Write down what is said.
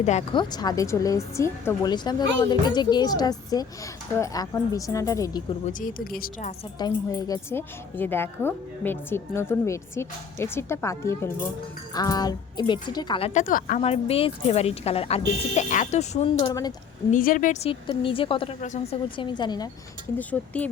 দেখো ছাদে চলে এসেছি। তো বলেছিলাম তো তোমাদেরকে যে গেস্ট আসছে, তো এখন বিছানাটা রেডি করব, যেহেতু গেস্টরা আসার টাইম হয়ে গেছে। এই যে দেখো বেডশিট, নতুন বেডশিটটা পাতিয়ে ফেলবো। আর এই বেডশিটের কালারটা তো আমার বেশ ফেভারিট কালার। আর বেডশিটটা এত সুন্দর, মানে নিজের বেডশিট তো নিজে কতটা প্রশংসা করছি আমি জানি না, কিন্তু সত্যি।